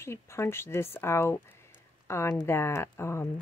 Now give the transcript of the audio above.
Punch this out on that